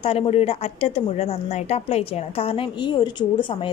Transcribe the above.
തലമുടിയുടെ അറ്റത്ത് മുഴുവൻ നന്നായിട്ട് അപ്ലൈ ചെയ്യണം. കാരണം ഈ ഒരു ചൂട് സമയത്ത്.